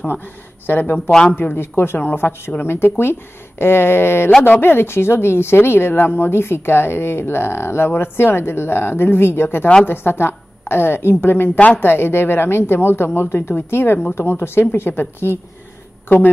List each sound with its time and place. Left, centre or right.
0.1 s a woman's voice: left